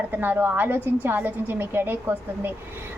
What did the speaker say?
పడుతున్నారు. ఆలోచించి ఆలోచించి మీకు హెడేక్ వస్తుంది.